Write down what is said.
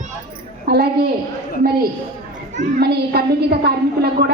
అలాగే మరి మన కల్లుగీత కార్మికులకు కూడా.